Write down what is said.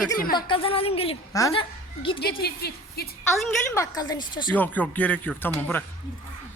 Gideyim bakkaldan alayım geleyim. Ha? Ya da git getir. Git git git. Alayım gelin bakkaldan istiyorsan. Yok yok, gerek yok. Tamam, bırak.